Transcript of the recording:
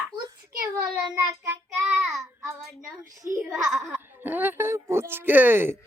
পুচকে বলো না কাকা, আমার নাম শিবা। পুচকে।